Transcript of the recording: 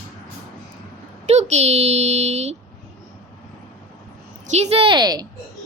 টুকি কিসে?